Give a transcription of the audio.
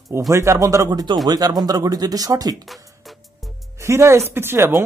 উভয় কার্বন দ্বারা গঠিত, উভয় কার্বন দ্বারা গঠিত, এটি সঠিক। হীরা sp3 এবং